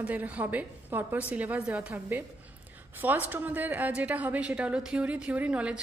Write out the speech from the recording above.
হবে, পরপর সিলেবাস দেওয়া থাকবে। ফার্স্ট তোমাদের যেটা হবে সেটা হলো থিওরি। Theory knowledge.